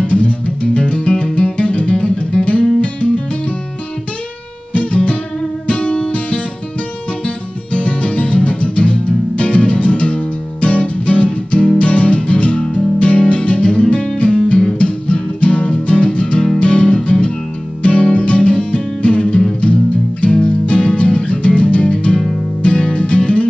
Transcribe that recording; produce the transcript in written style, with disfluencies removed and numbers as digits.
(no speech)